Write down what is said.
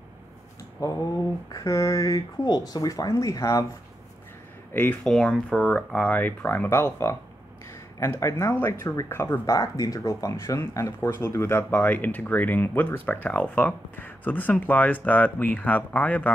Okay, cool. So we finally have a form for I prime of alpha. And I'd now like to recover back the integral function, and of course we'll do that by integrating with respect to alpha. So this implies that we have I of